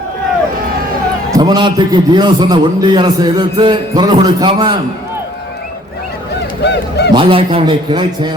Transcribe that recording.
தமிழ்நாட்டுக்கு ஜீரோ சொன்ன ஒன்றிய அரசை எதிர்த்து குரல் கொடுக்காம பாஜகவுடைய கிளை செயலாளர்.